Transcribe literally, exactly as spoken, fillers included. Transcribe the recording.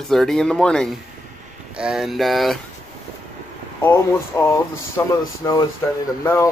thirty in the morning, and uh, almost all the, some of the snow is starting to melt.